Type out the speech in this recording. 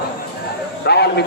రావాలి.